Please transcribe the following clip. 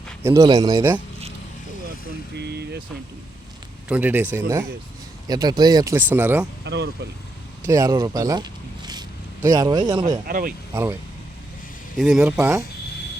ఎన్ని రోజులు అయిందా ఇది? 20 డేస్ ఏంటి. 20 డేస్ అయిందా? ఎట్లా ట్రే ఎట్లా ఇస్తున్నారు? 60 రూపాయలు. ట్రే 60 రూపాయల? ట్రే 60, 80? 60. 60. ఇది మిరప.